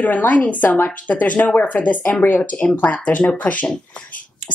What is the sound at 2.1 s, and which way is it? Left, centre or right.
Speech, left.